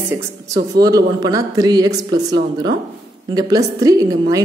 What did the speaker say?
X. So 4ல் 1 பண்ணால் 3x ப்ளஸில் வந்துடும். இங்கே ப்ளஸ் 3, இங்கே.